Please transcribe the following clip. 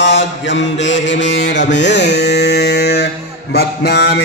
భాగ్యం దేహి మే రమే బధ్నామి.